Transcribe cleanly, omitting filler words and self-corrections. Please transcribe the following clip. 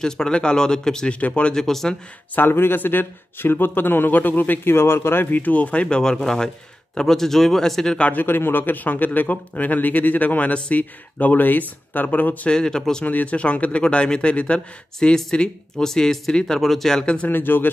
পাঠালে কালো অধঃক্ষেপ সৃষ্টি হয়। পরের যে কোশ্চেন, সালফিউরিক অ্যাসিডের শিল্পোৎপাদন অনুঘটক রূপে কী ব্যবহার করা হয়? V2O5 ব্যবহার করা হয়। তারপর হচ্ছে জৈব অ্যাসিডের কার্যকারী মূলকের সংকেত লেখো, আমি এখানে লিখে দিয়েছি দেখো -COOH। তারপরে হচ্ছে যেটা প্রশ্ন দিয়েছে সংকেত লেখো dimethyl ether CH3OCH3। তারপর হচ্ছে অ্যালকেন শ্রেণীর যৌগের